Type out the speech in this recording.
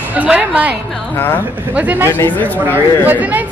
And what am I? Huh? Wasn't I Your name is weird. Wasn't I?